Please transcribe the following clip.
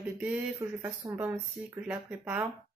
Bébé, faut que je fasse son bain aussi, que je la prépare.